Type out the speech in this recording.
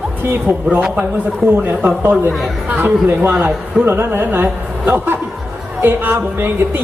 ที่ผมร้องไปเมื่อสักครู่เนี่ยตอนต้นเลยเนี่ยชื่อเพลงว่าอะไรรู้เหรอนั่นไหนนั่นไหนแล้วให้ AR ผมเองเดี๋ยวตี